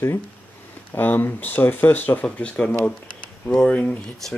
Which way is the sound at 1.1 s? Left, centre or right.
Left.